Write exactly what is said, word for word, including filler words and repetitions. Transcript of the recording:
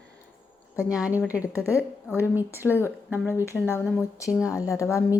അപ്പം ഞാനിവിടെ എടുത്തത് ഒരു മിച്ചിൾ, നമ്മുടെ വീട്ടിലുണ്ടാകുന്ന മുച്ചിങ്ങ അല്ല അഥവാ.